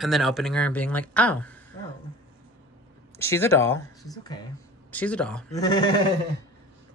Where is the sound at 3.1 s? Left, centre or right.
Centre.